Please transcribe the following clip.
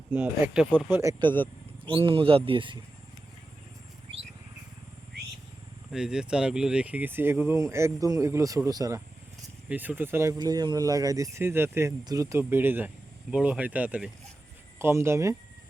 আপনার একটা পর পর একটা জাত অন্যান্য জাত দিয়েছি। এই যে চারাগুলো রেখে গেছি, এগুলো একদম এগুলো ছোটো চারা। এই ছোটো চারাগুলোই আমরা লাগাই দিচ্ছি যাতে দ্রুত বেড়ে যায়, বড় হয় তাড়াতাড়ি, কম দামে।